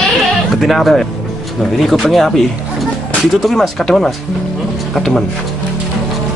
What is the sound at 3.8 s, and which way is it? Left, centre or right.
Speech, centre.